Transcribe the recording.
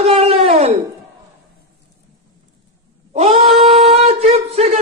Nagaland. O Chief Secretary.